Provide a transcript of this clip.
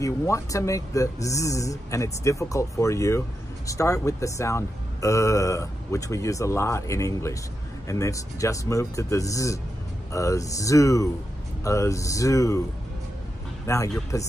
You want to make the z and it's difficult for you, start with the sound which we use a lot in English, and then just move to the z, a zoo, a zoo. Now your